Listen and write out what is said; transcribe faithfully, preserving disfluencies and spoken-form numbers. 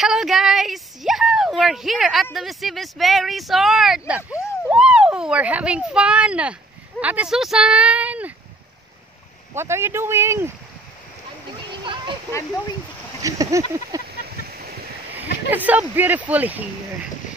Hello guys! Yeah, we're here at the Misibis Bay Resort. Woo! We're having fun. Ate Susan! What are you doing? I'm doing It's so beautiful here.